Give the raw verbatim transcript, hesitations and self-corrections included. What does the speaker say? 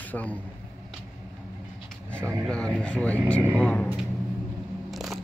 Some, some down this way tomorrow.